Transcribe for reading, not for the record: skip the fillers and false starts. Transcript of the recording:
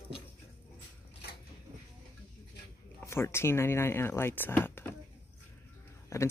$14.99 and it lights up. I've been